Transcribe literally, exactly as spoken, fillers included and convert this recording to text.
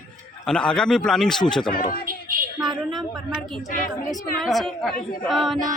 અને આગામી પ્લાનિંગ શું છે તમારો? મારું નામ પરમાર કિંજલ કમલેશ કુમાર છે અને.